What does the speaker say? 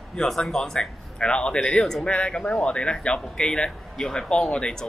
呢個新港城。係啦，我哋嚟呢度做咩咧？咁因為我哋咧有部機咧，要去幫我哋做。